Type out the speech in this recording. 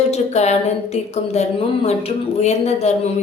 கடன் தீர்க்கும் தர்மம் மற்றும் உயர்ந்த தர்மம்.